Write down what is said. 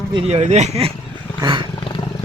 ઊભી રહ્યો છે.